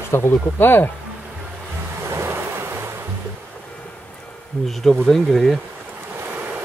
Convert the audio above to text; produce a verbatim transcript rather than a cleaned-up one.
Just have a look up there. There's a double dinger here.